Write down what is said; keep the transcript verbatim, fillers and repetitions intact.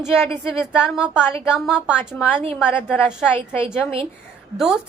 GIDC વિસ્તારમાં પાલીગામમાં પાંચ માળની ઇમારત ધરાશાયી થઈ, જમીન દોસ્ત.